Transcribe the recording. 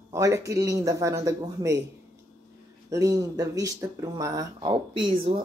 Olha que linda a varanda gourmet. Linda, vista para o mar. Olha o piso.